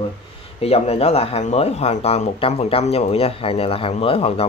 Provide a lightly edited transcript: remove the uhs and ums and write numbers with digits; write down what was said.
Thì dòng này nó là hàng mới hoàn toàn 100% nha mọi người nha. Hàng này là hàng mới hoàn toàn.